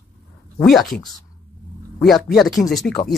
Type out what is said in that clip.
We are kings. We are the kings they speak of.